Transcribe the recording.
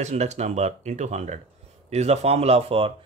Index number into 100. This is the formula for